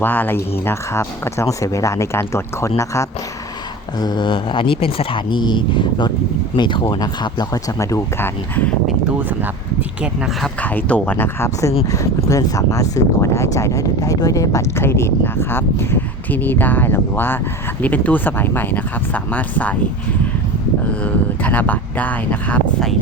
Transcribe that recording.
ว่าอะไรอย่างนี้นะครับ ก็จะต้องเสียเวลาในการตรวจค้นนะครับ อันนี้เป็นสถานีรถเมโทรนะครับ เราก็จะมาดูกันเป็นตู้สำหรับ ticket นะครับ ขายตั๋วนะครับ ซึ่งเพื่อนๆสามารถซื้อตั๋วได้จ่ายได้ด้วยได้บัตรเครดิตนะครับ ที่นี่ได้หรือว่าอันนี้เป็นตู้สมัยใหม่นะครับ สามารถใส่ ธนบัตรได้นะครับ ใส่